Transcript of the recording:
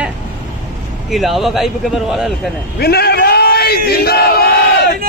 इलावा का के बरवाला हल्के ने। विनय भाई जिंदाबाद।